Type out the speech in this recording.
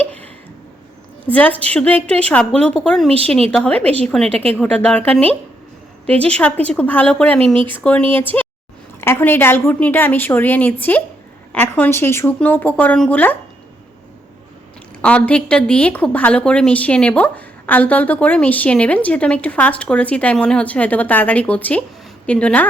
Just শুধু একটু এই সবগুলো উপকরণ মিশিয়ে নিতে হবে, বেশিক্ষণ এটাকে ঘোটার দরকার নেই। তো এই যে সব কিছু খুব ভালো করে আমি মিক্স করে নিয়েছি। এখন এই ডাল ঘুটনিটা আমি সরিয়ে নিচ্ছি। এখন সেই শুকনো উপকরণগুলো অর্ধেকটা দিয়ে খুব ভালো করে মিশিয়ে নেব। আলতো আলতো করে মিশিয়ে নেবেন। যেহেতু আমি একটু ফাস্ট করেছি তাই মনে হচ্ছে হয়তো বা তাড়াতাড়ি করছি, কিন্তু না।